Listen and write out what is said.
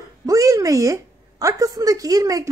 Bu ilmeği arkasındaki ilmekle